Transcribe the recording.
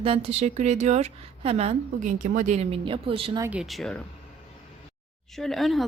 Teşekkür ediyor. Hemen bugünkü modelimin yapılışına geçiyorum. Şöyle ön